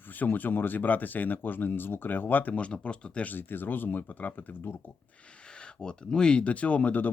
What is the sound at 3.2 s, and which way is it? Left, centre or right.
Speech, left.